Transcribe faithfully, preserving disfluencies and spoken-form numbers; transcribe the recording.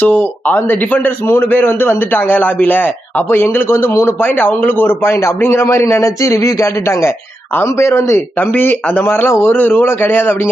So அந்த defenders மூணு பேர் வந்து வந்துட்டாங்க லாபியில, அப்போ எங்களுக்கு வந்து மூணு பாயிண்ட், அவங்களுக்கு ஒரு பாயிண்ட் அப்படிங்கிற மாதிரி நினைச்சு ரிவ்யூ கேட்டுட்டாங்க. அம்பையர் வந்து தம்பி அந்த மாதிரிலாம் ஒரு ரூலும் கிடையாது அப்படிங்கிற.